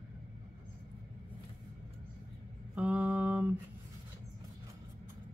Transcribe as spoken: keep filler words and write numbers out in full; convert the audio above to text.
Um.